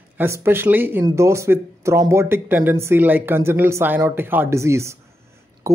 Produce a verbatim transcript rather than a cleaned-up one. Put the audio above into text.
especially in those with thrombotic tendency like congenital cyanotic heart disease.